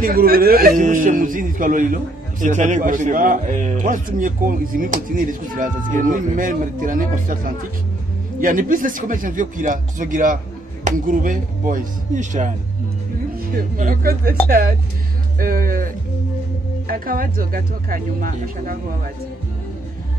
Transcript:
Ingurube rero ibyibushe mu zindi yitwa Lolilo. Cyane rwose. Twaratumye ko izi muri kontineri ziko ziraza zigera muri mer Méditerranée, Océan Atlantique. Ya ni business ikomeye cyane tugiye kugira, tuzogira Ingurube Boys. Cyane. Murakoze cyane. Akabazo gato ka nyuma ashaka kubabaza.